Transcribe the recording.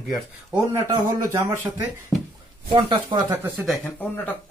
ওড়নাটা হলো জামার সাথে কন্ট্রাস্ট করা থাকতেছে। দেখেন ওড়নাটা।